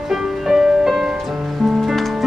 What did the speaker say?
(no speech)